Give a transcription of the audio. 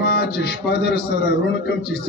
چې شپه در سره روڼ کم چې.